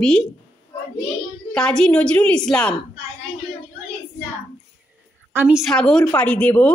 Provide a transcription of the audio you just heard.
কাজী নজরুল ইসলাম। আমি সাগর পাড়ি দেব।